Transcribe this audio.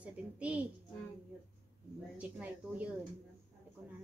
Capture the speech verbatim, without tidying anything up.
seventy. Mm. Check na ito yun. Ko na.